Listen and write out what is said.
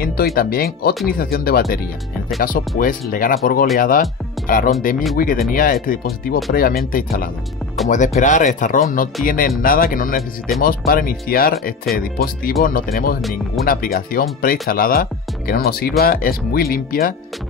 Y también optimización de batería. En este caso, pues le gana por goleada a la ROM de MIUI que tenía este dispositivo previamente instalado. Como es de esperar, esta ROM no tiene nada que no necesitemos para iniciar este dispositivo, no tenemos ninguna aplicación preinstalada que no nos sirva, es muy limpia.